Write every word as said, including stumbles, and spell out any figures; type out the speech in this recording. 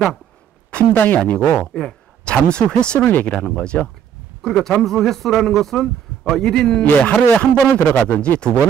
팀당이 아니고 예. 잠수 횟수를 얘기를 하는 거죠. 그러니까 잠수 횟수라는 것은 어, 일 인 예, 하루에 한 번을 들어가든지 두 번을.